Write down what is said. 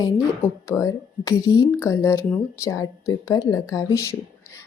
એની ઉપર ગ્રીન કલરનું chart paper લગાવીશું.